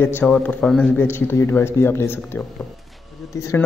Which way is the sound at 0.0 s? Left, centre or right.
Left.